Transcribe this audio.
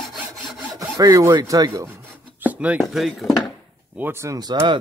I figure we'd take a sneak peek of what's inside.